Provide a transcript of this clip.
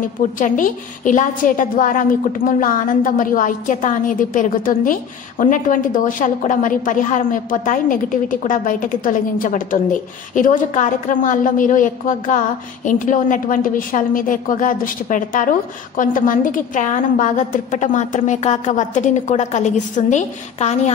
పూడ్చండి. ఇలా చేయటం ద్వారా మీ కుటుంబంలో ఆనందం మరియు ఐక్యత అనేది పెరుగుతుంది. ఉన్నటువంటి దోషాలు కూడా మరి పరిహారం అయిపోతాయి. నెగిటివిటీ కూడా బయటకి తొలగించబడుతుంది. ఈరోజు కార్యక్రమాల్లో మీరు ఎక్కువగా ఇంటిలో ఉన్నటువంటి విషయాల మీద ఎక్కువగా దృష్టి పెడతారు. కొంతమందికి ప్రయాణం బాగా త్రిప్పటం మాత్రమే కాక ఒత్తిడిని కూడా కలిగిస్తుంది. కానీ